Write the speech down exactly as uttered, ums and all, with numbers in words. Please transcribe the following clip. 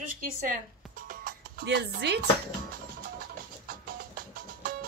جوج كيسان ديال الزيت.